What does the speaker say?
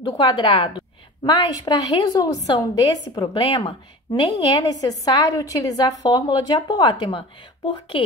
Do quadrado. Mas, para a resolução desse problema, nem é necessário utilizar a fórmula de apótema, porque